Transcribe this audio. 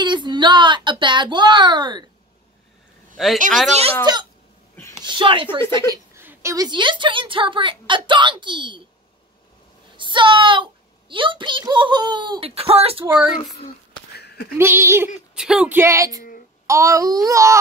It is not a bad word. I don't know. Shut it for a second. It was used to interpret a donkey. So, you people who curse words need to get a life.